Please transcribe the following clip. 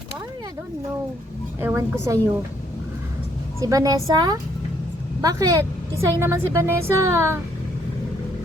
Ay, I don't know. Ewan ko sa'yo. Si Vanessa? Bakit? Tisay naman si Vanessa.